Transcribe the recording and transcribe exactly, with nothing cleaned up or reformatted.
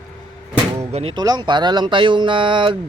So ganito lang, para lang tayong nag